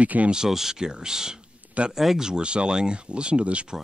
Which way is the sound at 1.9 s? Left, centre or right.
Centre.